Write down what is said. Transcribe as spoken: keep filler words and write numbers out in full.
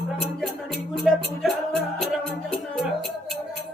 రమంజన్న నీ గుళ్ళ పూజలు రమంజన్న.